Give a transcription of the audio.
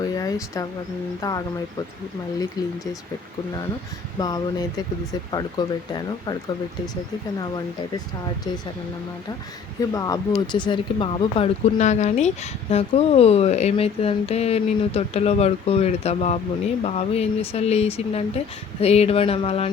పోయాయి. స్టవ్ అంతా ఆగమైపోతుంది. మళ్ళీ క్లీన్ చేసి పెట్టుకున్నాను. బాబునైతే కొద్దిసేపు పడుకోబెట్టాను. పడుకోబెట్టేసి అయితే ఇక నా వంట అయితే స్టార్ట్ చేశాను అన్నమాట. ఇక బాబు వచ్చేసరికి బాబు పడుకున్నా కానీ నాకు ఏమవుతుందంటే నేను తొట్టెలో పడుకోబెడతా బాబుని. బాబు ఏం చేస్తాడు, లేచిండంటే ఏడవడం అలా.